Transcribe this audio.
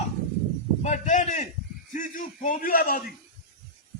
မှတ်တမ်းတင်ချီးကျူးဂုဏ်ပြုအပ်ပါသည်။